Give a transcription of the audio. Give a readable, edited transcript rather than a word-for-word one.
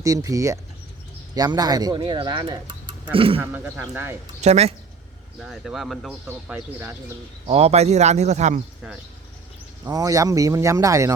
ตีนผีอะย้ำได้ดิ พวกนี้ละร้านเนี่ยถ้ามันทำมันก็ทำได้ ใช่ไหม ได้ แต่ว่ามันต้องไปที่ร้านที่มัน อ๋อไปที่ร้านที่เขาทำ ใช่ อ๋อย้ำหวีมันย้ำได้เลยเนาะ